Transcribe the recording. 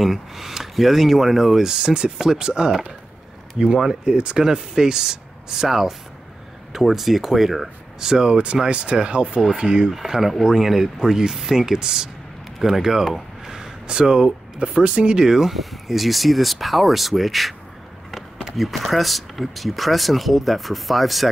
The other thing you want to know is, since it flips up, it's going to face south towards the equator. So it's nice to helpful if you kind of orient it where you think it's going to go. So the first thing you do is you see this power switch. You press and hold that for 5 seconds.